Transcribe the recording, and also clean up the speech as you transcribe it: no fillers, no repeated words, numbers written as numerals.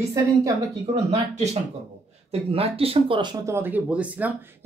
গ্লিসারিনকে আমরা কি করবো, নাইট্রেশন করব। তো নাইট্রেশন করার সময় তোমাদেরকে বলেছিলাম।